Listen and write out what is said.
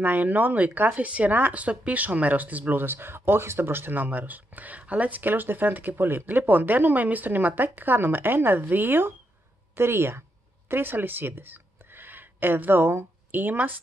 Να ενώνω η κάθε σειρά στο πίσω μέρος της μπλούζας, όχι στο μπροστινό μέρος. Αλλά έτσι κι αλλιώς δεν φαίνεται και πολύ. Λοιπόν, δένουμε εμείς το νηματάκι, κάνουμε 1, 2, 3. 3 αλυσίδες. Εδώ είμαστε.